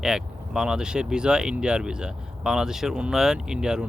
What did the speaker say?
এক। বাংলাদেশের বিজয় ইন্ডিয়ার বিজয়, বাংলাদেশের উন্নয়ন ইন্ডিয়ার।